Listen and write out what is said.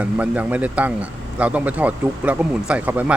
มันยังไม่ได้ตั้งอ่ะ เราต้องไปถอดจุกแล้วก็หมุนใส่เข้าไปใหม่